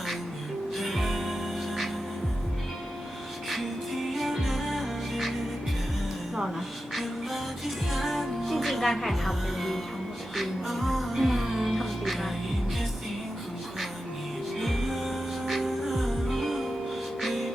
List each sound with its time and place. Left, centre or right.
0.8 s music: centre
4.1 s music: centre
6.9 s music: centre
14.6 s music: centre